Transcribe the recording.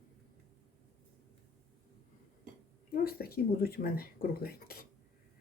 Ось такі будуть в мене кругленькі.